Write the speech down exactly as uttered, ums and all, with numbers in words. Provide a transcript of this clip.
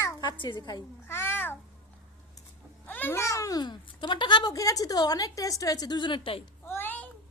খাচ্ছি যে খাই। খাও। হুম, তোমারটা খাবো, খেয়েছি তো, অনেক টেস্ট হয়েছে দুজনেরটাই। ওই।